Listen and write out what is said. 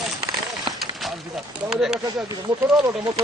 Ben öyle bırakacağız. Motoru al orada, motoru.